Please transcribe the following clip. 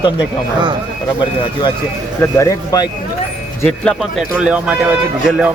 તમને કહેવામાં આવે. બરાબર છે, સાચી વાત છે. એટલે દરેક બાઇક જેટલા પણ પેટ્રોલ લેવા માટે આવે છે, ડીઝલ લેવા.